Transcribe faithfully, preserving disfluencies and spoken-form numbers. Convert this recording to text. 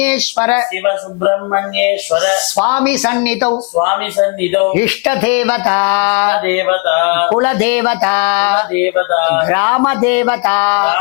சிவ சுப்பிரமணியேஸ்வர சுவாமி சந்நிதௌ சுவாமி சந்நிதோ இஷ்ட தேவதா தேவதா குலதேவதா தேவதா கிராம தேவதா.